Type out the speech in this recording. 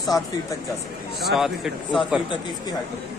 7 feet तक जा सकती है। 7 फीट ऊपर। 7 फीट तक इसकी हाइट होती है।